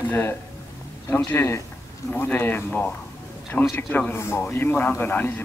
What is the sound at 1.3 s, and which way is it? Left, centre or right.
Speech, left.